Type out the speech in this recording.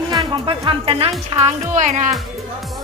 งานของประคำจะนั่งช้างด้วยนะ